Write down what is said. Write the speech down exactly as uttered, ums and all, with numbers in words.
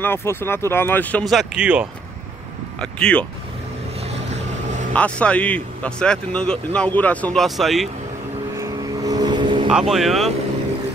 Canal Força Natural, nós estamos aqui, ó. Aqui, ó. Açaí, tá certo? Inauguração do açaí. Amanhã.